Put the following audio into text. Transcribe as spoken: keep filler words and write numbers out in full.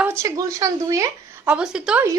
হচ্ছে গুলশান দুইয়ে অবস্থিত।